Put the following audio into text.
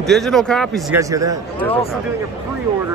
Digital copies, you guys hear that? We're also doing a pre-order.